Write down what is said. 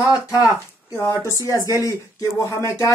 था to see us gaily, कि वो हमें क्या।